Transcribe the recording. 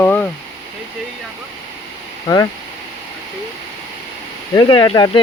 ఆ? ఏం కాదు, అట్లా అట్లే.